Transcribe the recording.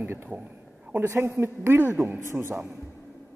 Eingedrungen. Und es hängt mit Bildung zusammen.